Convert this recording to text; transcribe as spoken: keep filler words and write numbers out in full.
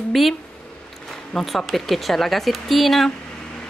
B, non so perché c'è la casettina.